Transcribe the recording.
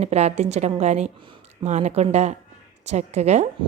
ప్రార్థించడం కానీ మానకుండా చక్కగా.